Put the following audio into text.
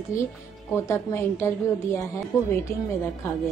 कोटक में इंटरव्यू दिया है, को वेटिंग में रखा गया।